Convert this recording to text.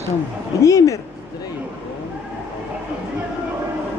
Gnimer.